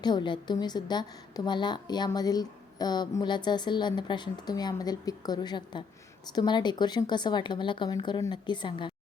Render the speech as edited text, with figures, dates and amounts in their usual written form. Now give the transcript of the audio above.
ठेवलं आहेत. तुम्हीसुद्धा तुम्हाला यामधील मुलाचं असेल अन्नप्राशन तर तुम्ही यामधील पिक करू शकता. तुम्हाला डेकोरेशन कसं वाटलं मला कमेंट करून नक्की सांगा.